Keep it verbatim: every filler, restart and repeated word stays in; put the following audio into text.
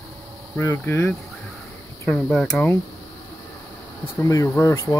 Real good. Turn it back on. It's gonna be reverse.